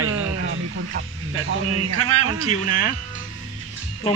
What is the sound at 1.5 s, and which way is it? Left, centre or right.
Speech, right.